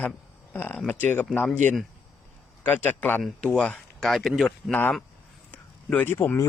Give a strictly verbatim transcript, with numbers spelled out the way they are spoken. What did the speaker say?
ครับ มาเจอกับน้ำเย็น ก็จะกลั่นตัวกลายเป็นหยดน้ำ โดยที่ผมมี